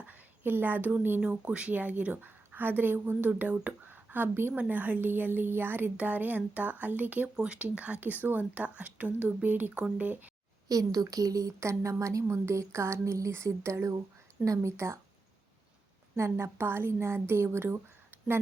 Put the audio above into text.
ಎಲ್ಲಾದರೂ ನೀನು ಖುಷಿಯಾಗಿರು. ಆದರೆ ಒಂದು ಡೌಟ್, ಆ ಭೀಮನಹಳ್ಳಿಯಲ್ಲಿ ಯಾರಿದ್ದಾರೆ ಅಂತ ಅಲ್ಲಿಗೆ ಪೋಸ್ಟಿಂಗ್ ಹಾಕಿಸು ಅಂತ ಅಷ್ಟೊಂದು ಬೇಡಿಕೊಂಡೆ ಎಂದು ಕೇಳಿ ತನ್ನ ಮನೆ ಮುಂದೆ ಕಾರ್ ನಿಲ್ಲಿಸಿದ್ದಳು ನಮಿತಾ. ನನ್ನ ಪಾಲಿನ ದೇವರು.